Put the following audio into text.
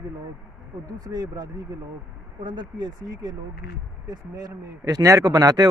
के लोग और दूसरे बरादरी के लोग और अंदर PLC के लोग भी इस नहर में इस नहर को बनाते।